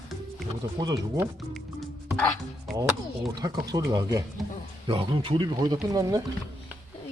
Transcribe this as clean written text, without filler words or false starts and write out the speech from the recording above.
여기다 꽂아주고. 탈칵 소리 나게. 야, 그럼 조립이 거의 다 끝났네?